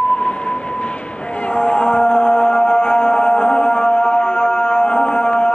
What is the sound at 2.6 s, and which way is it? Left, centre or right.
Music, left.